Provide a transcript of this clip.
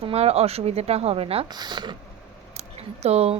আর অসুবিধাটা হবে না। তো।